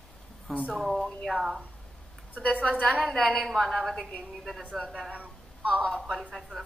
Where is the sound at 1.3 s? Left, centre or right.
Centre.